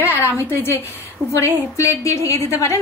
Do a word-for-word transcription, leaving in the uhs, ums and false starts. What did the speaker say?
আর আমি তো এই যে উপরে প্লেট দিয়ে ঢেকে দিতে পারেন।